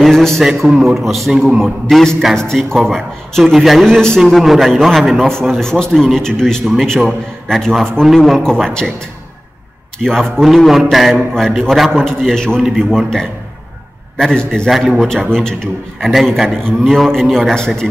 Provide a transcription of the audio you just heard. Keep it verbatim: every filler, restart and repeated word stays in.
Using circle mode or single mode, this can still cover. So if you are using single mode and you don't have enough funds, the first thing you need to do is to make sure that you have only one cover checked. You have only one time, uh, the other quantity here should only be one time. That is exactly what you are going to do, and then you can ignore any other setting.